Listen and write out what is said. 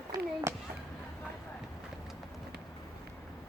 Ne?